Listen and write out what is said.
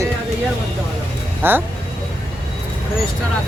হ্যাঁ।